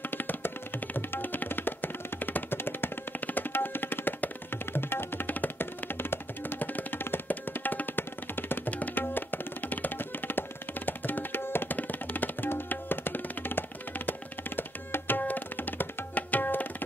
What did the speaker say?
(no speech)